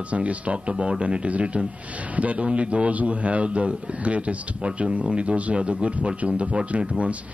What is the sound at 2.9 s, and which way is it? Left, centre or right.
Speech, right.